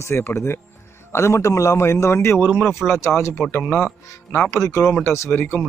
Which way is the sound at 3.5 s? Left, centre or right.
Left.